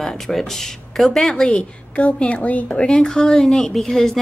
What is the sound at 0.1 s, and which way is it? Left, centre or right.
A woman's voice, centre.